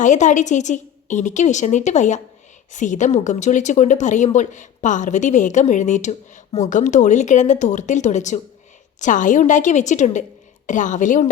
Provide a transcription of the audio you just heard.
താടി ചേച്ചി, എനിക്ക് വിശന്നിട്ട് വയ്യ. സീത മുഖം ചുളിച്ചുകൊണ്ട് പറയുമ്പോൾ പാർവതി വേഗം എഴുന്നേറ്റു. മുഖം തോളിൽ കിടന്ന തോർത്തിൽ തുടച്ചു. ചായ ഉണ്ടാക്കി വെച്ചിട്ടുണ്ട്. രാവിലെ.